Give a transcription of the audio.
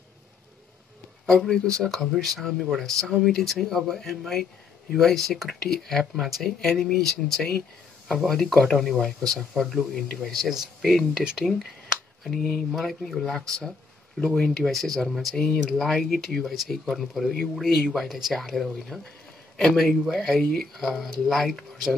अब रहेको छ खबर सामीबाट। सामीले चाहिँ अब MIUI security एपमा चाहिँ एनिमेसन चाहिँ अब अलिक घटाउने भएको छ for low end devices। Very interesting। अनि मलाई पनि यो लाग्छ, लो एन्ड डिभाइसेसहरूमा चाहिँ लाइट युआई चाहिँ गर्नु पऱ्यो, एउटै युआईलाई चाहिँ हालेर होइन, MIUI light version.